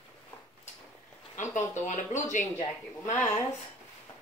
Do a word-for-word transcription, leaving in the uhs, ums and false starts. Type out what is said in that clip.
I'm gonna throw on a blue jean jacket with mine.